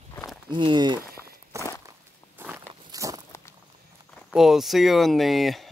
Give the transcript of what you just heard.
We'll see you in the